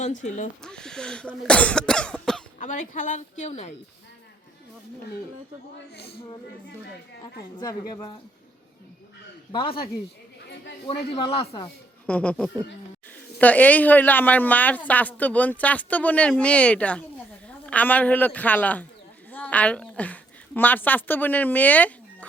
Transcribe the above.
ছিল। আবার এই খালার কেউ নাই, মানে যাবি গা ভালো থাকিস, ওনে দি ভালো আছা। তো এই হইলো আমার মার চাস্তো বোন, চাস্তো বোনের মেয়ে এটা আমার হলো খালা, আর মার চাস্তো বোনের মেয়ে।